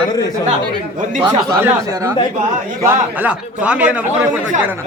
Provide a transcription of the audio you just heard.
ಒಂದ್ ನಿಮಿಷ. ಈಗ ಅಲ್ಲ, ಸ್ವಾಮಿ ಏನು ಅಭಿಪ್ರಾಯ ಕೊಡ್ತಾರೆ ಕೇಳೋಣ.